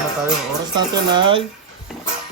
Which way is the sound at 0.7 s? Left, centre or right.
Centre.